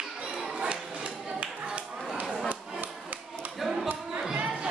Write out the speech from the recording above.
Jeg er bange.